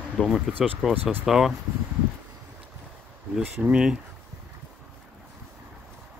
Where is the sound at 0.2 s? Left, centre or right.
Centre.